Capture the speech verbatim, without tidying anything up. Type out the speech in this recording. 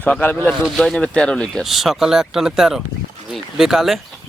সকালবেলা দুধ দই নেবে তেরো লিটার। সকালে একটানে তেরো, জি। বিকালে?